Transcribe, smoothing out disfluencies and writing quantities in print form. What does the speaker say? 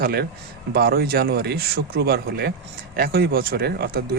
সালের 12ই জানুয়ারি শুক্রবার হলে একই বছরের অর্থাৎ।